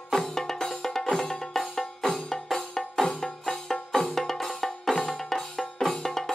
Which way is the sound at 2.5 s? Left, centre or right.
Centre.